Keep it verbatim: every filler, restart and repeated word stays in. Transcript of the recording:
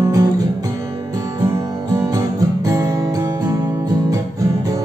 (no speech)